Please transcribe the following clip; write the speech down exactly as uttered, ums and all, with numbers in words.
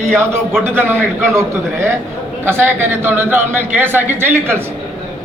ಯಾವುದೋ ಗೊಡ್ಡದನ್ನ ಇಟ್ಕೊಂಡು ಹೋಗ್ತಿದ್ರೆ, ಕಸಾಯ ಖಾನೆ ತೊಗೊಂಡ್ರೆ ಅವನ ಮೇಲೆ ಕೇಸ್ ಹಾಕಿ ಜೈಲಿಗೆ ಕಳಿಸಿ.